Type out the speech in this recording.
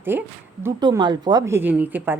দুটো মালপোয়া ভেজে নিতে পারবেন।